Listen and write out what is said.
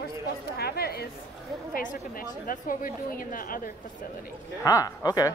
We're supposed to have it is face recognition. That's what we're doing in the other facility. Huh, okay.